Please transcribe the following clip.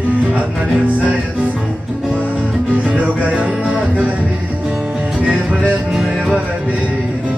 Одна мерцает скупо, другая на крови, и бледный воробей.